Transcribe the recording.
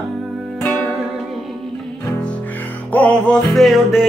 Com você eu